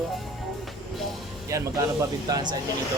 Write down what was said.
Yan, magkano ba bintahan sa inyo nito?